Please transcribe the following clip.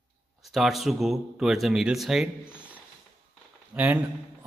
starts to go towards the medial side, and